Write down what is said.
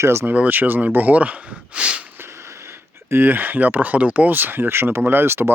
Величезний, величезний бугор. І я проходив повз, якщо не помиляюсь, то